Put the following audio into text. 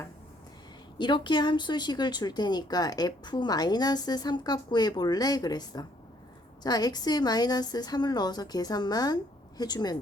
이렇게 함수식을 줄 테니까 f-3 값 구해볼래? 그랬어. 자, x에 마이너스 3을 넣어서 계산만 해주면.